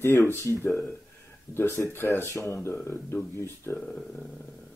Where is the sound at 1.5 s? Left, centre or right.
Left.